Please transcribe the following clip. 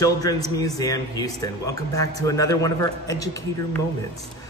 Children's Museum Houston. Welcome back to another one of our educator moments.